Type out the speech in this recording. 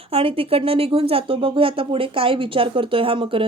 आणि तिकडनं निघून जातो. बघूया आता पुढे काय विचार करतोय हा मकरंद.